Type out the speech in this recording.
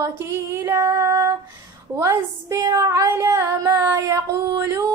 وكيلا. واصبر على ما يقولون.